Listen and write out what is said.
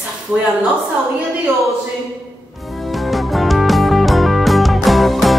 Essa foi a nossa aulinha de hoje.